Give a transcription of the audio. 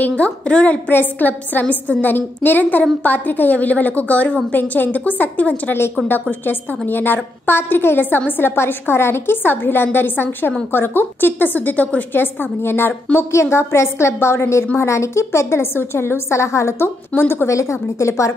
rural press club శ్రమిస్తుందని, నిరంతరం పాత్రికేయ విలువలకు గౌరవం పెంచేందుకు శక్తివంచన లేకుండా కృషి చేస్తామని అన్నారు. పాత్రికేయుల సమస్యల పరిష్కారానికి సభ్యులందరి సంక్షేమం కొరకు చిత్తశుద్ధితో కృషి చేస్తామని అన్నారు. ముఖ్యంగా ప్రెస్ క్లబ్ భవన నిర్మాణానికి పెద్దల సూచనలు, సలహాలతో ముందుకు వెళతామని తెలిపారు.